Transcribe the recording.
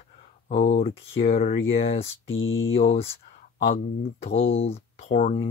Od Kyries Dios agtol.